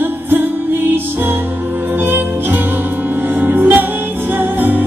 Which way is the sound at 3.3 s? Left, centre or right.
Right.